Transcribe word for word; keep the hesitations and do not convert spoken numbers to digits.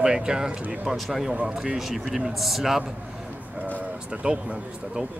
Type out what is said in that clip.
Convaincant, les punchlines, ils ont rentré, j'ai vu des multisyllabes. Euh, c'était dope, man. C'était dope.